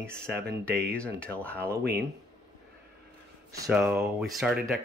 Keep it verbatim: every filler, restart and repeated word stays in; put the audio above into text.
Seven days until Halloween. So we started decorating.